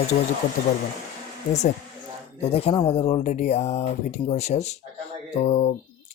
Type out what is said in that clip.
যোগাযোগ করতে পারবেন, ঠিক আছে? তো দেখেন আমাদের অলরেডি ফিটিং করা শেষ। তো।